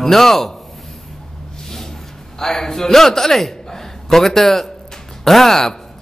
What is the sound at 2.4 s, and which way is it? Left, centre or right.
A man's voice, centre.